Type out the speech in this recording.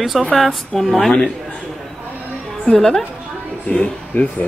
So fast online. 100. Is it leather? Yeah, this is.